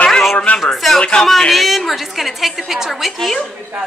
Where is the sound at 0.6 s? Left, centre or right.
Centre.